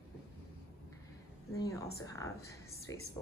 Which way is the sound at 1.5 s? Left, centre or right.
Centre.